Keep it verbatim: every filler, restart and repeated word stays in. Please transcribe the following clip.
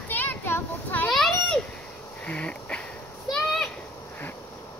Daredevil type. Ready? Set.